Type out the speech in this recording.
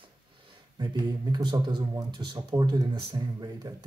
Maybe Microsoft doesn't want to support it in the same way that